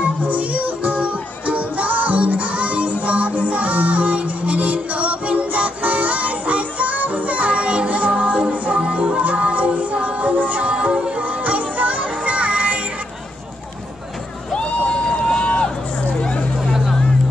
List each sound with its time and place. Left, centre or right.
0.0 s music: right
1.0 s music: right
10.9 s music: right
11.1 s music: right
14.6 s a sound: left
15.1 s run: left
15.4 s run: left
16.2 s a sound: left